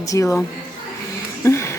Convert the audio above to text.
Діло.